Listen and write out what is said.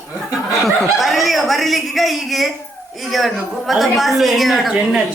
ಬರೀಲಿಕ್ಕೆ ಈಗ ಹೀಗೆ ಹೀಗೆ ಮಾಡಬೇಕು, ಮತ್ತೆ ಪಾಸ್ ಹೀಗೆ ಮಾಡಬೇಕು. ಎಣ್ಣೆ.